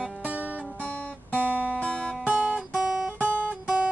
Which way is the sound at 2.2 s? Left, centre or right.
Right.